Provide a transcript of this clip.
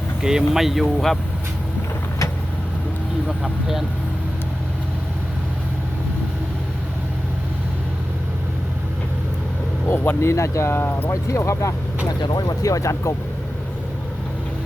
เกมไม่อยู่ครับ ลูกพี่มาขับแทน โอ้วันนี้น่าจะ100เที่ยวครับนะ น่าจะ100กว่าเที่ยวอาจารย์กบ